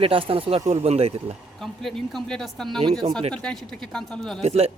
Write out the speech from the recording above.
असताना सुद्धा टोल बंद आहे तिथला. कम्प्लीट, इनकम्प्लीट असताना म्हणजे Incomplete. 70 ते 80% काम चालू झालं. तिथलं.